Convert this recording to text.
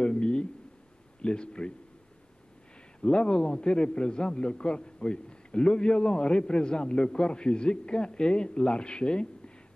Mi, l'esprit. La volonté représente le corps, oui. Le violon représente le corps physique et l'archet.